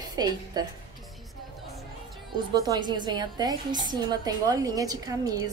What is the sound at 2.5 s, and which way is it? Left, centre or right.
A woman's voice, centre.